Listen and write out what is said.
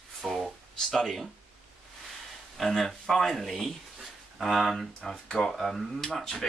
for studying. And then finally, I've got a much bigger